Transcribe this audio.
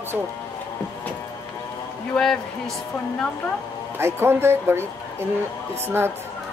So You have his phone number? I contact, but it's not.